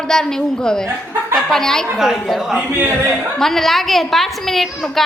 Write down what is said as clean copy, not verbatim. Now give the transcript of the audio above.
જોરદારની ઊંઘ હવે પપ્પાની આંખો ઉપર. મને લાગે 5 મિનિટનું કામ.